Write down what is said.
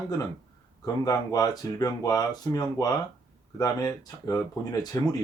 상근은 건강과 질병과 수명과 그 다음에 본인의 재물이.